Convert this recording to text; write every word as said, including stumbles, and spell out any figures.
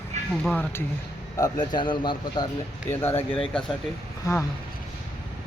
बरं, ठीक आहे. आपल्या चॅनल मार्फत आले- येणाऱ्या गिरायकासाठी. हां हां.